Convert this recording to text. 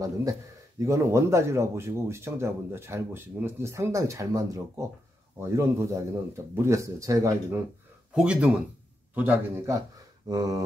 만드는데 이거는 원다지라 보시고 우리 시청자분들 잘 보시면은 진짜 상당히 잘 만들었고 이런 도자기는 모르겠어요. 제가 알기로는 보기 드문 도자기니까.